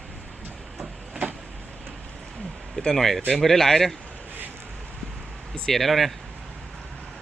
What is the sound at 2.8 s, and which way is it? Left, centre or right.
Speech, centre.